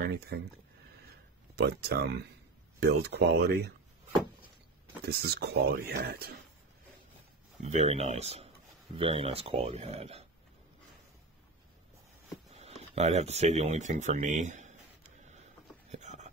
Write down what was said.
Anything, but build quality, this is quality hat. Very nice. Very nice quality hat. I'd have to say the only thing for me,